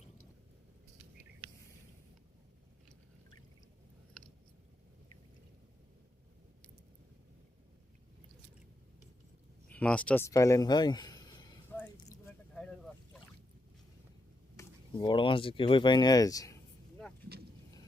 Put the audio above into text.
মাছ টাছ পাইলেন ভাই? বড় মাছ যে কেউই পাইনি আজ।